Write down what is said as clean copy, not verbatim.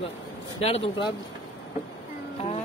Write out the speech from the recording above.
Diyan na tong crab. Ah.